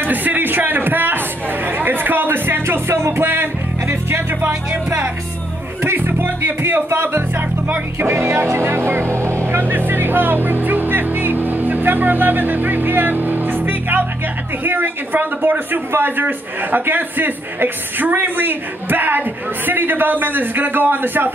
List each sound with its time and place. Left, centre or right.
0.0 s speech: right
1.8 s music: right
4.8 s music: right
5.8 s speech: right
9.5 s a man's voice: right